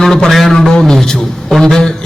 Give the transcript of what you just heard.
പറയാനുണ്ടോ എന്ന് ചോദിച്ചു. ഉണ്ട്.